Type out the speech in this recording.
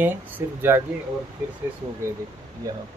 सिर्फ जागे और फिर से सो गए। देखो यहाँ।